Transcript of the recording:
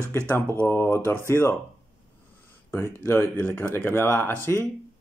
Que está un poco torcido. Pues le cambiaba así.